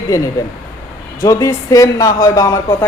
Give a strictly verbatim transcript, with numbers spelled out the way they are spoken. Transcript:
দিয়ে নেবেন। যদি সেম না হয় বা আমার কথা।